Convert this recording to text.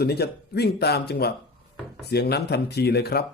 ตัวนี้จะวิ่งตามจังหวะ เสียงนั้นทันทีเลยครับ